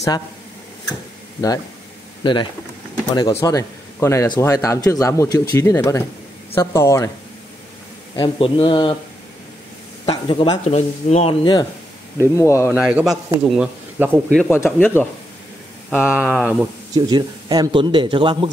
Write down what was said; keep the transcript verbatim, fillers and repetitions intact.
Sáp. Đấy. Đây này, con này còn sót này. Con này là số hai mươi tám trước giá một triệu chín này bác này. Sáp to này. Em Tuấn tặng cho các bác cho nó ngon nhá. Đến mùa này các bác không dùng là không khí là quan trọng nhất rồi. À, một triệu chín em Tuấn để cho các bác mức.